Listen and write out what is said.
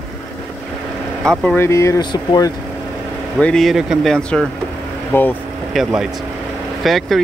Upper radiator support, radiator condenser, both headlights. Factory.